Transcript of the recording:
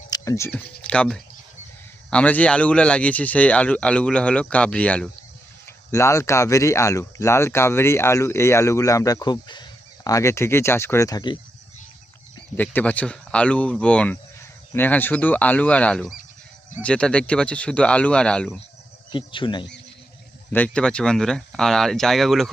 আমরা যে আলুগুলো লাগিয়েছি সেই আলুগুলো হলো কাবরি আলু, লাল কাবেরি আলু, লাল কাবেরি আলু। এই আলুগুলো আমরা খুব আগে থেকেই চাষ করে থাকি। দেখতে পাচ্ছ আলু বন, মানে এখানে শুধু আলু আর আলু, যেটা দেখতে পাচ্ছ শুধু আলু আর আলু, কিচ্ছু নাই। দেখতে পাচ্ছ বন্ধুরা। আর জায়গাগুলো।